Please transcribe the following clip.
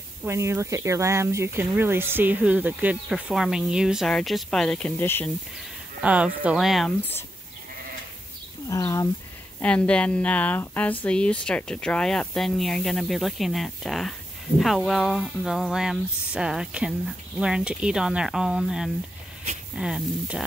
When you look at your lambs, you can really see who the good performing ewes are just by the condition of the lambs. And then as the ewes start to dry up, then you're going to be looking at how well the lambs can learn to eat on their own and